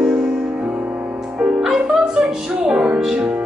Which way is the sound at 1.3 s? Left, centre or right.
Right.